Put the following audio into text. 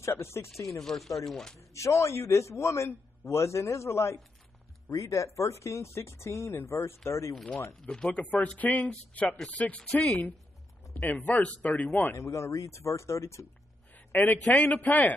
Chapter 16 and verse 31. Showing you this woman was an Israelite. Read that. 1 Kings 16 and verse 31. The book of 1 Kings, chapter 16 and verse 31. And we're going to read to verse 32. And it came to pass.